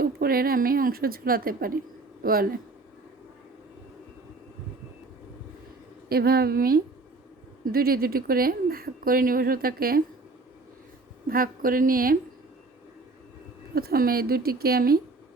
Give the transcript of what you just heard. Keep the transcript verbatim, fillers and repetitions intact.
উপরের আমি অংশ ঝুলাতে পারি ওয়ালে। এভাবে আমি দুটি দুটি করে ভাগ করে নিব। সুতাকে ভাগ করে নিয়ে প্রথমে দুটিকে আমি।